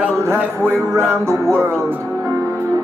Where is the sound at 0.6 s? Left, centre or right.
Centre.